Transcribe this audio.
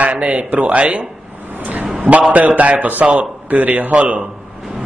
ទេ ព្រោះអីបុត្រទៅតែប្រសូតគឺរាហុល។